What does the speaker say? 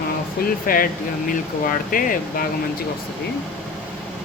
Full fat milk వాడితే బాగా మంచిగా వస్తుంది.